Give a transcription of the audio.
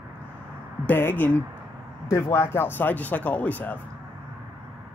beg and bivouac outside just like I always have.